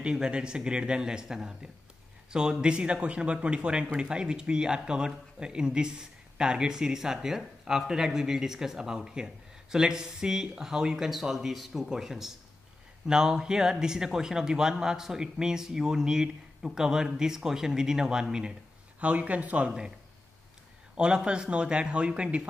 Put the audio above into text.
Whether it's a greater than, less than are there. So this is the question about 24 and 25, which we are covered in this target series are there. After that we will discuss about here. So let's see how you can solve these two questions. Now here this is the question of the 1 mark, so it means you need to cover this question within a 1 minute. How you can solve that? All of us know that how you can define.